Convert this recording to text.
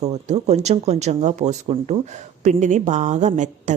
కొంచెం కొంచెంగా పోసుకుంటూ పిండిని బాగా మెత్తగా.